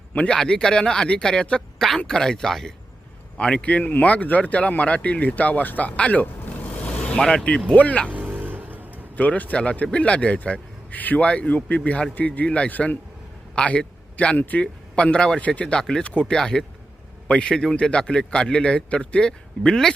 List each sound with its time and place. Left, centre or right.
0.3 s a man's voice: centre
3.3 s speech: left
7.8 s speech: left
8.1 s vehicle: right
9.1 s a man's voice: left
14.3 s a man's voice: left
14.6 s a man's voice: left
16.0 s a man's voice: left